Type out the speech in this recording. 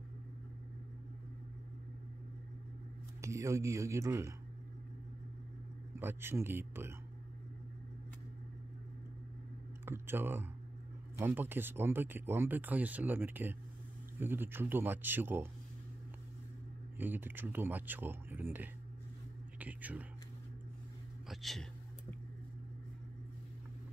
여기를 맞추는 게 이뻐요. 글자가 완벽하게 쓰려면 이렇게 여기도 줄도 맞추고 여기도 줄도 맞추고 이런데 이렇게 줄 맞지.